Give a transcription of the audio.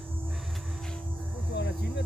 Chùa là 9.